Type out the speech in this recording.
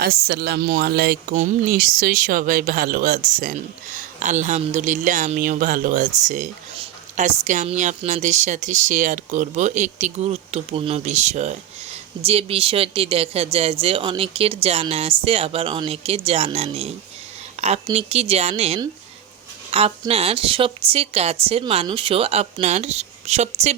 আসসালামু আলাইকুম। নিশ্চয়ই সবাই ভালো আছেন। আলহামদুলিল্লাহ, আমিও ভালো আছি। আজকে আমি আপনাদের সাথে শেয়ার করব একটি গুরুত্বপূর্ণ বিষয়। যে বিষয়টি দেখা যায় যে অনেকের জানা আছে, আবার অনেকের জানা নেই। আপনি কি জানেন আপনার সবচেয়ে কাছের মানুষও আপনার সবচেয়ে